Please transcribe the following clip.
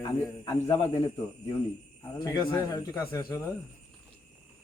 আমি যাবার দেনে তো দিওনি। ঠিক আছে, একটু কাছে আসো না।